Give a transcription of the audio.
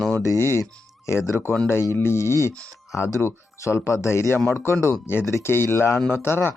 ನೋಡಿ ಹೆದರ್ಕೊಂಡ ಇಲಿ ಆದರೂ ಸ್ವಲ್ಪ ಧೈರ್ಯ ಮಾಡಿಕೊಂಡು ಹೆದರಿಕೆ ಇಲ್ಲ ಅನ್ನೋ ಥರ.